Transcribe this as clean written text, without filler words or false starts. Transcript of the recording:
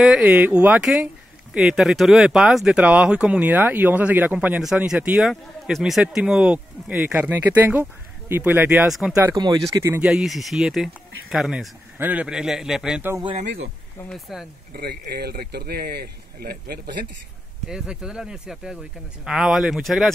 Ubaque, territorio de paz, de trabajo y comunidad, y vamos a seguir acompañando esta iniciativa. Es mi séptimo carnet que tengo, y pues la idea es contar como ellos que tienen ya 17 carnés. Bueno, le presento a un buen amigo. ¿Cómo están? El rector de... Bueno, preséntese. El rector de la Universidad Pedagógica Nacional. Ah, vale, muchas gracias.